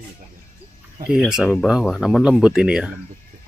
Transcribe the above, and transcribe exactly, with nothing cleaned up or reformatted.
Iya, sampai bawah, namun lembut ini ya. Lembut.